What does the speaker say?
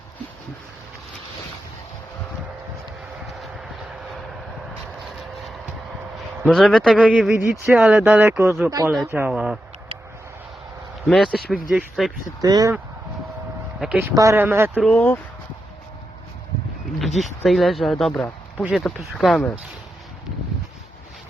Może wy tego nie widzicie, ale daleko poleciała. My jesteśmy gdzieś tutaj przy tym. Jakieś parę metrów. Gdzieś tutaj leży, ale dobra. Później to przeszukamy.